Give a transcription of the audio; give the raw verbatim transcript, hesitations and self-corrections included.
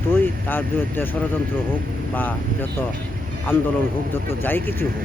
তুই তার বিরুদ্ধে ষড়যন্ত্র হোক বা যত আন্দোলন হোক, যত যাই কিছু হোক।